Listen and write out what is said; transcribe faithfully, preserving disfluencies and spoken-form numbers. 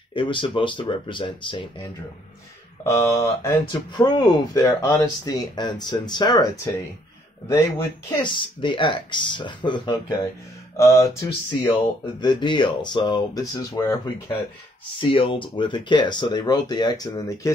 It was supposed to represent Saint Andrew. Uh, and to prove their honesty and sincerity, they would kiss the X, okay, uh, to seal the deal. So this is where we get sealed with a kiss. So they wrote the X and then they kissed.